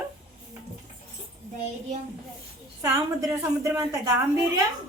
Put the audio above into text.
ధైర్యం. సముద్రం అంత గాంభీర్యం.